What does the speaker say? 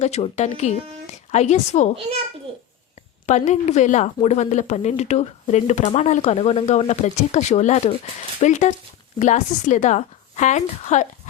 చూడటానికి ISO 12312-2 ప్రమాణాలకు అనుగుణంగా ఉన్న ప్రత్యేక solar filter glasses లేదా హ్యాండ్.